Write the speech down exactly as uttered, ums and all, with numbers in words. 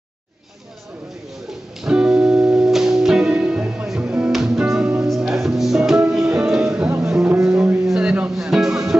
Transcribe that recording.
So they don't have.